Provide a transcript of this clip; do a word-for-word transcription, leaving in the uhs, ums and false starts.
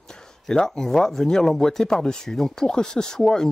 Et là, on va venir l'emboîter par-dessus. Donc pour que ce soit une